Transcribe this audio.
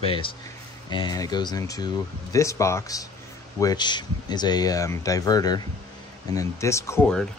Base, and it goes into this box, which is a diverter, and then this cord.